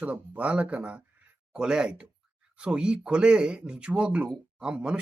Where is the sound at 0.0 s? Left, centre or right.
Centre.